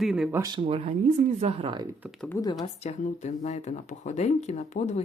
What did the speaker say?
В вашому організмі заграють. Тобто буде вас тягнути, знаєте, на походеньки, на подвиги.